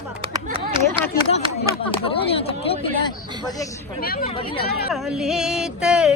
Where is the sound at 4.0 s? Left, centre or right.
Left.